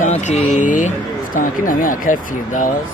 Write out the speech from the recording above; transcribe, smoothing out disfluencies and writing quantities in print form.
Ки гуфтанд, ки нами акай Фирдавс.